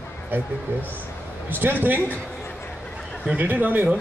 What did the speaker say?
I think yes. You still think? You did it on your own.